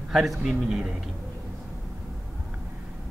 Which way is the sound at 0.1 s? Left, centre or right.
Centre.